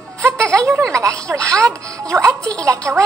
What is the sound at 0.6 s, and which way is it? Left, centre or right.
A woman's voice, right.